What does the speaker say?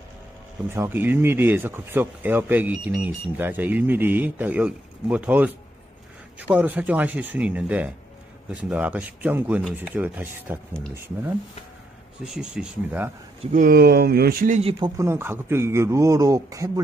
그럼 정확히 1mm에서 급속 에어백이 기능이 있습니다. 자, 1mm 딱 여기 뭐 더 추가로 설정하실 수는 있는데 그렇습니다. 아까 10.9에 놓으셨죠? 다시 스타트 누르시면은 쓰실 수 있습니다. 지금 이 syringe 펌프는 가급적 이게 Luer로 캡을.